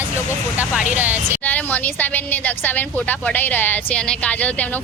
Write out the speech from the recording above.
જ લોકો ફોટા પાડી રહ્યા છે. ત્યારે મનીષાબેન ને દક્ષાબેન ફોટા પડાઈ રહ્યા છે અને કાજલ તેમનો.